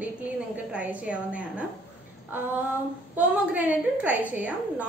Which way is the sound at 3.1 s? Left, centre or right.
Centre.